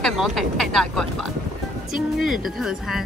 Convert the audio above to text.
茅台太大罐了吧？今日的特餐。